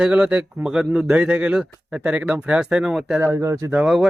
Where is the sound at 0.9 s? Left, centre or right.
Right.